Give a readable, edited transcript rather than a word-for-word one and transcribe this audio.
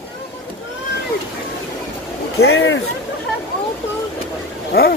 Who cares? Huh?